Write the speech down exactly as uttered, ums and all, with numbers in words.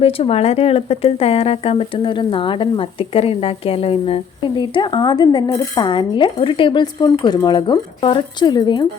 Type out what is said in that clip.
ഉപയോഗിച്ച് വളരെ എളുപ്പത്തിൽ തയ്യാറാക്കാൻ പറ്റുന്ന ഒരു നാടൻ മത്തിക്കറി ഉണ്ടാക്കിയാലോ ഇന്ന്. വേണ്ടിയിട്ട് ആദ്യം തന്നെ ഒരു പാനിൽ ഒരു ടേബിൾ സ്പൂൺ കുരുമുളകും കുറച്ച് ഉലുവയും.